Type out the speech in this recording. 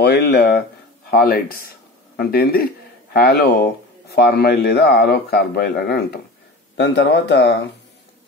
Oil halides అంటే ఏంది? Hollow formyl లేదా హాలో కార్బైల్ అని అంటాం. దాని తర్వాత.